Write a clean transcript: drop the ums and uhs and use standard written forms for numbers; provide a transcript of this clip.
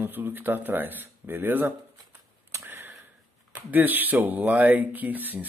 Tudo que está atrás, beleza? Deixe seu like, se